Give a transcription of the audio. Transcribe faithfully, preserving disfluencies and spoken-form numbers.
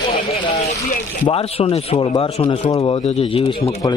બારસો ને સોળ, બારસો ને સોળ ભાવ થયો છે જીવીસ મગફળી.